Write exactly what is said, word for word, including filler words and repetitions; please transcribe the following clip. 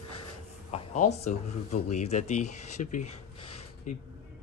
I also believe that the should be the.